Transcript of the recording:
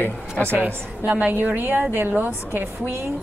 Eso es. La mayoría de los que fui.